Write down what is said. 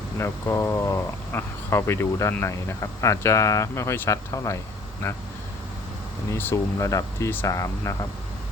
แล้วก็ เข้าไปดูด้านในนะครับ อาจจะไม่ค่อยชัดเท่าไหร่นะ อันนี้ซูมระดับที่ 3 นะครับ